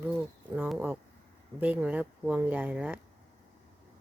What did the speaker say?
ลูกน้องออกเบ้งแล้วพวงใหญ่แล้ว